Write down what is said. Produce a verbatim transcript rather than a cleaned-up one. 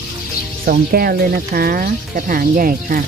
สองแก้วเลยนะคะ กระถางใหญ่ค่ะ